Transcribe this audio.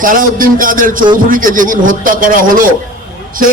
সালাউদ্দিন কাদের চৌধুরীকে যেদিন হত্যা করা হলো,